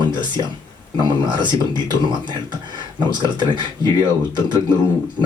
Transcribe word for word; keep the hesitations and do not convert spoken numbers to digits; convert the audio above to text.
ಸಾಮಂಜಸ್ಯ ನಮ್ಮನ್ನು ಅರಸಿ ಬಂದಿತ್ತು ಅನ್ನೋ ಮಾತನ್ನ ಹೇಳ್ತಾ ನಮಸ್ಕರಿಸ್ತೇನೆ. ಇಡೀ ತಂತ್ರಜ್ಞರು.